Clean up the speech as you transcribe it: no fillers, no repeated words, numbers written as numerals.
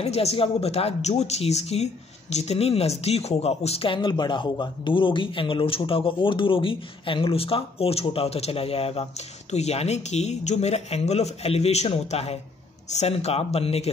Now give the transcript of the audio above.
मैंने जैसे कि आपको बताया, जो चीज़ की जितनी नज़दीक होगा उसका एंगल बड़ा होगा, दूर होगी एंगल और छोटा होगा, और दूर होगी एंगल उसका और छोटा होता चला जाएगा। तो यानी कि जो मेरा angle of elevation होता है सन का बनने के।